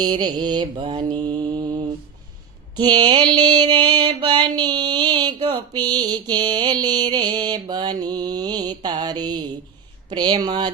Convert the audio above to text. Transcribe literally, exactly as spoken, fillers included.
રે બની, ઘેલી રે બની ગોપી, ઘેલી રે બની તારી પ્રેમ.